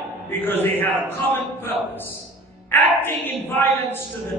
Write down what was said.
Because they had a common purpose, acting in violence to the